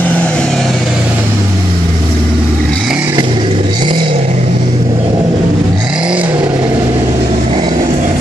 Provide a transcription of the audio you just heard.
(no speech)